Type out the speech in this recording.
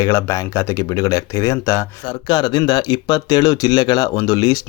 Bank ಖಾತೆಗೆ ಬಿಡುಗಡೆ ಆಗ್ತಿದೆ ಅಂತ ಸರ್ಕಾರದಿಂದ 27 ಜಿಲ್ಲೆಗಳ ಒಂದು ಲೀಸ್ಟ್.